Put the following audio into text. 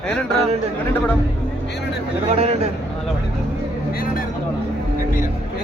എങ്ങനെയുണ്ട് പടം? എങ്ങനെയുണ്ട്?